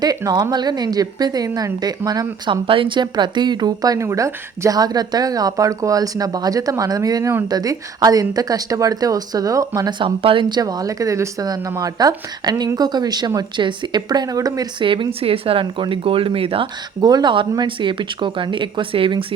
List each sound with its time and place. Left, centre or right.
0.5 s a woman's voice: right
2.5 s speech: right
4.0 s a woman's voice: right
10.0 s speech: right
10.6 s a woman's voice: right
14.8 s speech: right
17.0 s a woman's voice: right
17.7 s speech: right